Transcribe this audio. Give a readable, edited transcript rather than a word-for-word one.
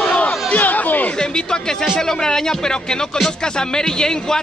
¡Tiempo! Te invito a que seas el hombre araña, pero que no conozcas a Mary Jane Watson.